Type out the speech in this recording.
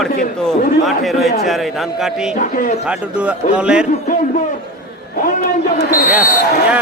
কিন্তু মাঠে রয়েছে আর ওই ধানকাটি হাডুডু দলের। Yes.